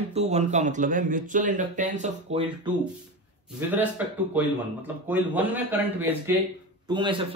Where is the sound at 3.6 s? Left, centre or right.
Centre.